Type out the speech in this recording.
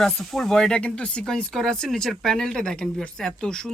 ফুল বডিটা কিন্তু সিকোয়েন্স করা আছে। নিচের প্যানেলটা দেখেন ভিউয়ার্স, এত সুন্দর।